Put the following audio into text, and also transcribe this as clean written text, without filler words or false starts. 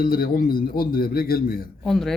Liraya 10 liraya bile gelmiyor yani. 10 liraya.